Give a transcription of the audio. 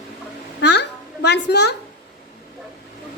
Once more.